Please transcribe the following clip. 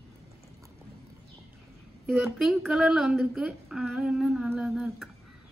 இது ஒரு பிங்க் கலரில் வந்திருக்கு. ஆனாலும் இன்னும் நல்லா தான் இருக்கு.